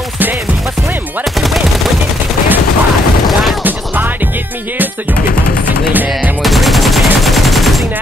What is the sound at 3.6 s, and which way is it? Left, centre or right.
Music, right.